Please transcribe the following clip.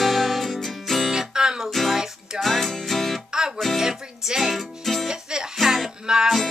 Yeah, I'm a lifeguard. I work every day. If it had it my